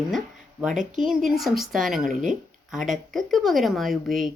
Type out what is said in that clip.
വടക്കേ ഇന്ത്യൻ സംസ്ഥാനങ്ങളിൽ അടക്കയ്ക്ക് പകരമായി.